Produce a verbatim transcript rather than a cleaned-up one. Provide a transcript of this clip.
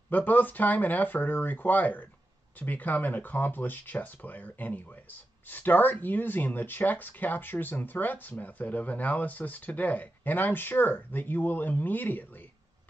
But both time and effort are required to become an accomplished chess player anyways. Start using the checks, captures, and threats method of analysis today, and I'm sure that you will immediately